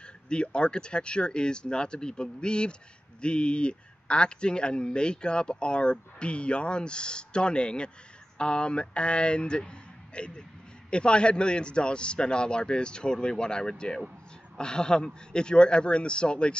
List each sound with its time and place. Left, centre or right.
0.0 s a man's voice: centre